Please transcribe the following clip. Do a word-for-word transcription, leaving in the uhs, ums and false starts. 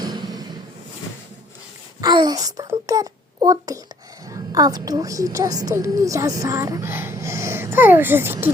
Але Сталкер один. А в другій частині я зараз. Зараз вже закінчу.